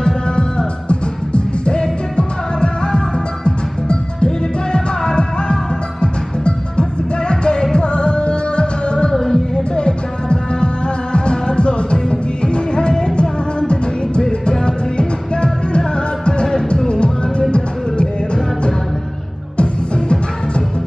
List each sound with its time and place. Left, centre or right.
0.0 s music: left
9.1 s music: centre
9.8 s music: left
19.5 s music: left